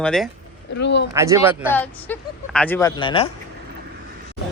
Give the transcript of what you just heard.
मध्ये? रूम. अजिबात नाही, अजिबात नाही ना.